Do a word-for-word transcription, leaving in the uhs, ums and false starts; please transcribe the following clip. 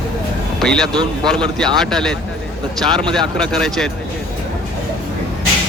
पहिल्या दोन बॉलवरती आठ आले, तर चार मध्ये अकरा करायचे आहेत.